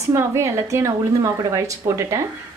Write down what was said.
அரிசி மாவையும் எல்லாத்தையும் நான் உளுந்து மாவு கூட வழித்து போட்டுட்டேன்.